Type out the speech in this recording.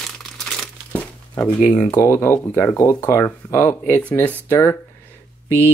Are we getting a gold? Oh, we got a gold card. Oh, it's Mr. B.